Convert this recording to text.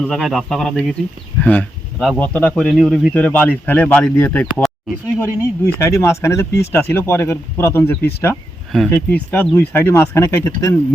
জায়গায় রাস্তা করা দেখেছি। হ্যাঁ। গর্তটা করে নি, ওর ভিতরে বালি ফেলে, বালি দিয়ে তাই খোয়া কিছুই করিনি। দুই সাইডে মাঝখানে যে পিচটা ছিল, পরে পুরাতন যে পিচটা, সেই পিচটা দুই সাইডে মাঝখানে কেটে।